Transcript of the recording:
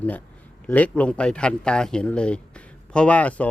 เนี่ยเล็กลงไปทันตาเห็นเลย เพราะว่า